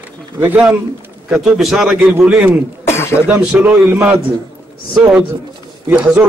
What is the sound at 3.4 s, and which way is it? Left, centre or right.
Speech, centre.